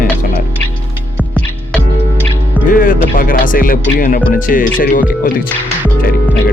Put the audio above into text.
சொன்னார். விவேகத்தை பார்க்குற ஆசையில் புலியும் என்ன பண்ணுச்சு, சரி ஓகே ஒத்துக்குச்சு, சரி.